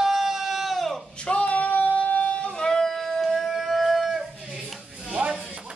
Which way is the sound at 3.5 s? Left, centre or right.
Centre.